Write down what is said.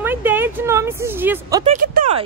Uma ideia de nome esses dias. Ô, Tectoy!